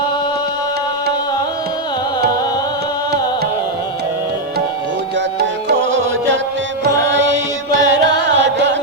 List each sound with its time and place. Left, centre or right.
5.1 s music: right